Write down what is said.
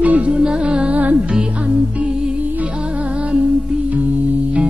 Junan dianti-anti.